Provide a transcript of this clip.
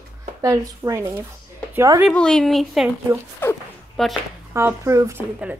that it's raining. If you already believe me, thank you. But I'll prove to you that it's